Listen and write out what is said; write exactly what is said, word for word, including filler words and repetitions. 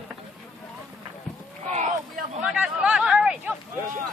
Come on, guys, come on, hurry!